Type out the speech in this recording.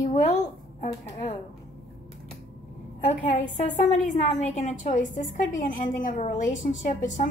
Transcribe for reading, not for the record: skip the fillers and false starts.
You will, okay, oh. Okay, so somebody's not making a choice. This could be an ending of a relationship, but